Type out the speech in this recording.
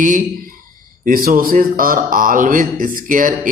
Resources are always scarce.